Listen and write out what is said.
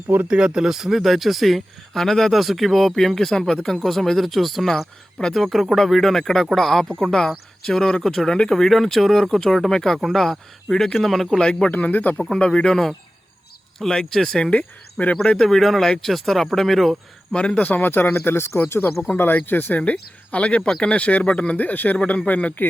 పూర్తిగా తెలుస్తుంది. దయచేసి అన్నదాత సుఖీభవ పిఎం కిసాన్ పథకం కోసం ఎదురు చూస్తున్న ప్రతి ఒక్కరు కూడా వీడియోని ఎక్కడా కూడా ఆపకుండా చివరి వరకు చూడండి. ఇక వీడియోని చివరి వరకు చూడటమే కాకుండా వీడియో కింద మనకు లైక్ బటన్ ఉంది, తప్పకుండా వీడియోను లైక్ చేసేయండి. మీరు ఎప్పుడైతే వీడియోను లైక్ చేస్తారో అప్పుడే మీరు మరింత సమాచారాన్ని తెలుసుకోవచ్చు. తప్పకుండా లైక్ చేసేయండి. అలాగే పక్కనే షేర్ బటన్ ఉంది, షేర్ బటన్ పైన నొక్కి.